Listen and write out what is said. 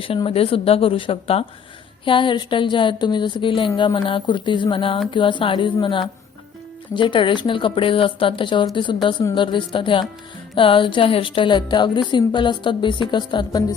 मध्ये सुद्धा करू शकता. ह्या हेअरस्टाईल ज्या आहेत, तुम्ही जसं की लेहंगा म्हणा, कुर्तीज म्हणा किंवा साडीज म्हणा, जे ट्रेडिशनल कपडे असतात त्याच्यावरती सुद्धा सुंदर दिसतात. ह्या ज्या हेअरस्टाईल आहेत त्या अगदी सिम्पल असतात, बेसिक असतात, पण.